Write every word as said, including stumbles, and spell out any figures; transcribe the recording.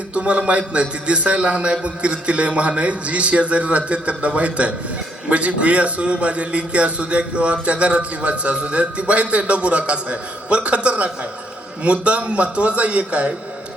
तुम्हाला माहित नाही, ती दिसायला लहान आहे पण कीर्तीला महान आहे. जी शेजारी राहते त्यांना माहित आहे. म्हणजे मी असो, माझ्या लेकी असू द्या किंवा आमच्या घरातली माणसं असू द्या, ती माहित आहे डबुरा कसा आहे, पण खतरनाक आहे. मुद्दा महत्वाचा एक आहे.